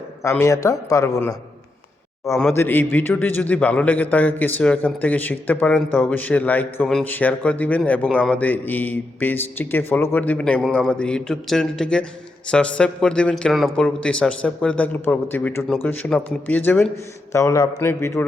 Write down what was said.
আমি এটা পারবো না। তো আমাদের এই ভিডিওটি যদি ভালো লেগে থাকে, কিছু এখান থেকে শিখতে পারেন, তো অবশ্যই like, comment, share করে দিবেন এবং আমাদের এই পেজটিকে ফলো করে দিবেন এবং আমাদের ইউটিউব চ্যানেলটিকে সাবস্ক্রাইব করে দেবেন। কেননা পরবর্তী সাবস্ক্রাইব করে থাকলে পরবর্তী ভিডিওর নোটিফিকেশন আপনি পেয়ে যাবেন। তাহলে আপনি ভিডিও।